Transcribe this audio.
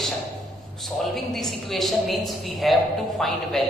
Solving this equation means we have to find value.